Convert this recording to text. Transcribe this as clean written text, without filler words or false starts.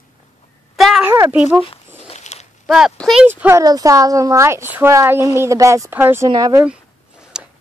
That hurt, people. But please put 1,000 likes where I can be the best person ever.